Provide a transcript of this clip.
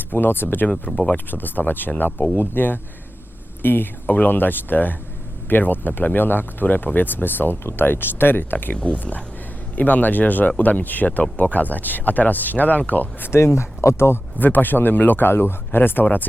Z północy będziemy próbować przedostawać się na południe i oglądać te pierwotne plemiona, które, powiedzmy, są tutaj cztery takie główne. I mam nadzieję, że uda mi się to pokazać. A teraz śniadanko w tym oto wypasionym lokalu restauracyjnym.